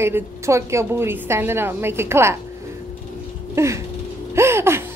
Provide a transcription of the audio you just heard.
To twerk your booty standing up, make it clap.